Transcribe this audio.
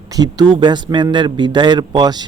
থিতু ব্যাটসম্যানদের বিদায়ের পর।